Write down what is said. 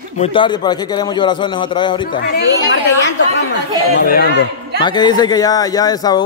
Muy tarde, ¿para qué queremos llorazones otra vez ahorita? Mar de llanto, cama. Mar de llanto. Más que dice que ya esa.